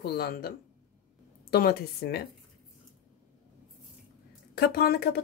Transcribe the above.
Kullandım. Domatesimi. Kapağını kapatıp.